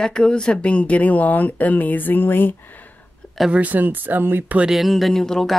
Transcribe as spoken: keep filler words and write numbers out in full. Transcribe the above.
Geckos have been getting along amazingly ever since um, we put in the new little guy.